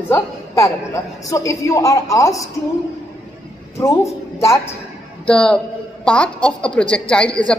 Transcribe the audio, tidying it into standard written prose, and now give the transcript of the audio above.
Is a parabola. So if you are asked to prove that the path of a projectile is a